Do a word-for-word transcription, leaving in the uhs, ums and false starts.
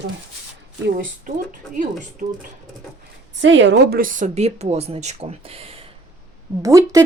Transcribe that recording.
І ось тут, і ось тут. Це я роблю собі позначку. Будьте